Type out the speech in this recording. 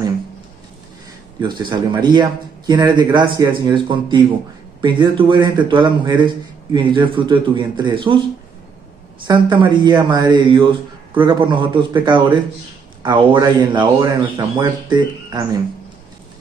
Amén. Dios te salve María, llena eres de gracia, el Señor es contigo. Bendita tú eres entre todas las mujeres, y bendito es el fruto de tu vientre Jesús. Santa María, Madre de Dios, ruega por nosotros pecadores, ahora y en la hora de nuestra muerte. Amén.